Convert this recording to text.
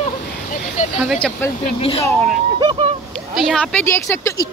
हमें चप्पल टूट गया। तो यहाँ पे देख सकते हो।